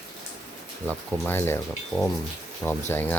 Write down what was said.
ล็อกคมให้แล้วครับผมพร้อมใช้งาน